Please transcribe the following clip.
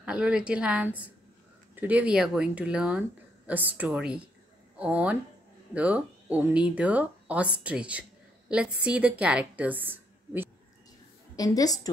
Hello little hands. Today we are going to learn a story on the Omni the ostrich. Let's see the characters. In this story,